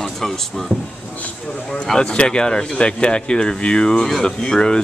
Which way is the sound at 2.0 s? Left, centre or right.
Centre.